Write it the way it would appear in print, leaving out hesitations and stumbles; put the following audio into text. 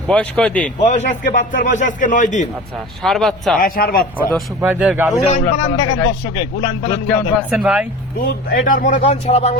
বয়স কয়দিন? বয়স আজকে বাচ্চার বয়স আজকে 9 দিন। আচ্ছা, ষাঁড় বাচ্চা। হ্যাঁ, ষাঁড় বাচ্চা। দর্শক ভাইদের গাভীটার উলান পালান দেখান দর্শকে, উলান পালান দুধ কেমন পাচ্ছেন ভাই? দুধ এটার মনে করেন সারা বাংলা।